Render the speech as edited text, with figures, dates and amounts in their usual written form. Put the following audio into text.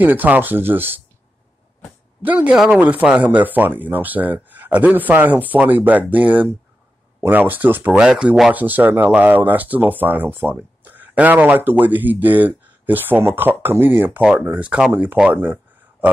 Kenan Thompson just, then again, I don't really find him that funny, you know what I'm saying? I didn't find him funny back then when I was still sporadically watching Saturday Night Live, and I still don't find him funny. And I don't like the way that he did his former comedian partner, his comedy partner,